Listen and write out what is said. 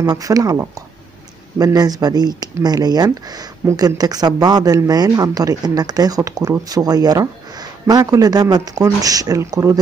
في العلاقة. بالنسبة ليك ماليا ممكن تكسب بعض المال عن طريق انك تاخد قروض صغيرة، مع كل ده ما تكونش القروض.